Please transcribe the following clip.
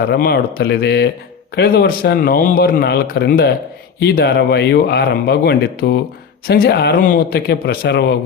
ಮಾಡುತ್ತಲಿದೆ. ಕಳೆದ ವರ್ಷ ನವೆಂಬರ್ 4ರಿಂದ ಈ ಧಾರಾವಾಹಿಯು ಆರಂಭಗೊಂಡಿತ್ತು. ಸಂಜೆ 6:30ಕ್ಕೆ ಪ್ರಸಾರವಾಗುವ.